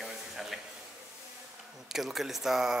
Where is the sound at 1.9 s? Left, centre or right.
Centre.